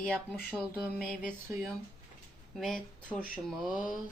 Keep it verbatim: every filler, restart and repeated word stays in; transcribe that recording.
Yapmış olduğum meyve suyum ve turşumuz.